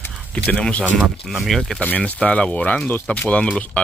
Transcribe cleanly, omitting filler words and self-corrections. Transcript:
Aquí tenemos a una amiga que también está laborando, está podando los